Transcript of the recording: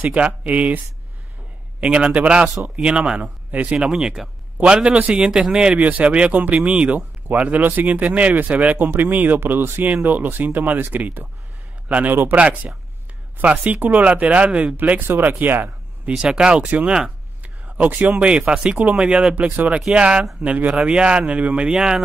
Es en el antebrazo y en la mano, es decir, en la muñeca. ¿Cuál de los siguientes nervios se habría comprimido? ¿Cuál de los siguientes nervios se habría comprimido produciendo los síntomas descritos? La neuropraxia. Fascículo lateral del plexo braquial. Dice acá, opción A. Opción B, fascículo medial del plexo braquial, nervio radial, nervio mediano.